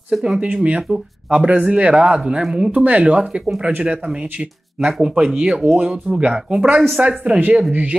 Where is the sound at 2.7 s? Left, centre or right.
Right.